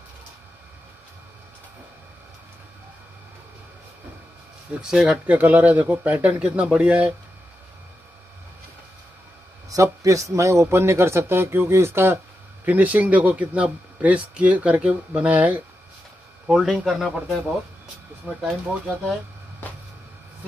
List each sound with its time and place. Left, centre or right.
4.8 s speech: centre
5.2 s speech: right
9.7 s a man's voice: right
12.6 s speech: right
16.4 s speech: centre
18.3 s speech: centre